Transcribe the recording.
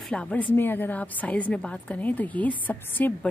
Flowers में अगर आप साइज़ में बात करें तो ये सबसे बड़े।